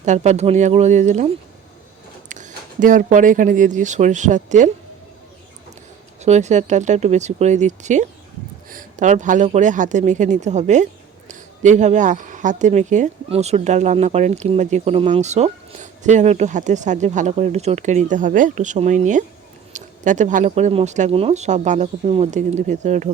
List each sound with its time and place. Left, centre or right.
0.0 s a woman's voice: right
2.3 s speech: right
6.2 s a woman's voice: right